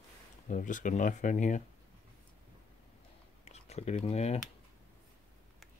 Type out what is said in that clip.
So I've just got an iPhone here. Just plug it in there.